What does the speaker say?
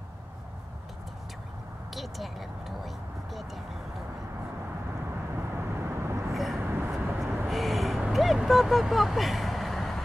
Get that toy. Get that little toy. Get that little toy. Good pup, pup, pup.